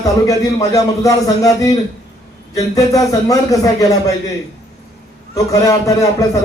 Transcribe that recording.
तालुक्यातील, माझ्या मतदारसंघातील जनतेचा सन्मान कसा केला पाहिजे, तो खऱ्या अर्थाने आपल्या सर्व.